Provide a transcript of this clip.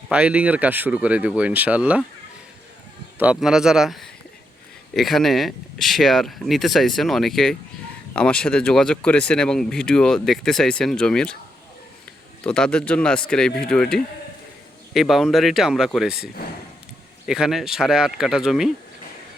পাইলিংয়ের কাজ শুরু করে দেবো ইনশাআল্লাহ। তো আপনারা যারা এখানে শেয়ার নিতে চাইছেন, অনেকে আমার সাথে যোগাযোগ করেছেন এবং ভিডিও দেখতে চাইছেন জমির, তো তাদের জন্য আজকের এই ভিডিওটি। এই বাউন্ডারিটা আমরা করেছি। এখানে 8.5 কাঠা জমি।